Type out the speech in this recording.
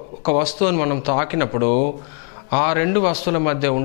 ఒక వస్తువును మనం తాకినప్పుడు ఆ రెండు వస్తువుల మధ్య.